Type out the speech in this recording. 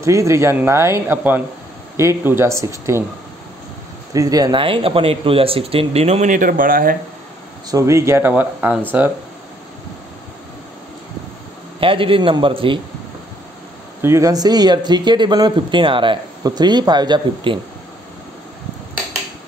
3 3 जा 9 upon 8 2 जा 16, 3 3 जा 9 upon 8 2 जा 16। Denominator बड़ा है, so we get our answer as it is number 3। तो you can see here 3 के टेबल में 15 आ रहा है, तो 3 5 जा 15।